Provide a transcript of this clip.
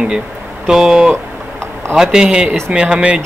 तो आते हैं इसमें हमें।